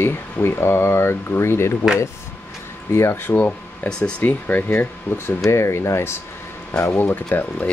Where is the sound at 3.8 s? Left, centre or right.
Centre.